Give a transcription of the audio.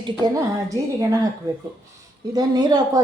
ಚಿಟಿಕೆನ ಜೀರಿಗೆನ ಹಾಕಬೇಕು. ಇದನ್ನು ನೀರು ಹಾಕುವಾಗ.